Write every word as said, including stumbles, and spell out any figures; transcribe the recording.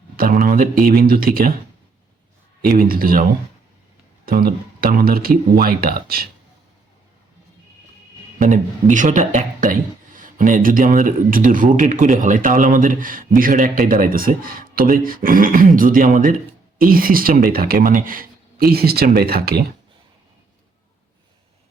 তার মানে আমাদের এই বিন্দু থেকে এই বিন্দুতে যাব, তার মধ্যে তার মধ্যে আর কি ওয়াই টাচ। মানে বিষয়টা একটাই, মানে যদি আমাদের যদি রোটেট করে ফেলাই, তাহলে আমাদের বিষয়টা একটাই দাঁড়াইতেছে। তবে যদি আমাদের এই সিস্টেমটাই থাকে, মানে এই সিস্টেমটাই থাকে।